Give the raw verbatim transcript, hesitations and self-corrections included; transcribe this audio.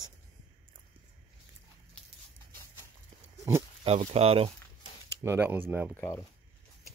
Avocado. No, that one's an avocado.